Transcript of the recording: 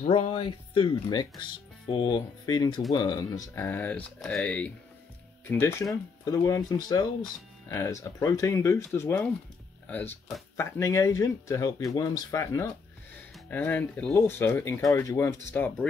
Dry food mix for feeding to worms as a conditioner for the worms themselves, as a protein boost as well, as a fattening agent to help your worms fatten up, and it'll also encourage your worms to start breeding.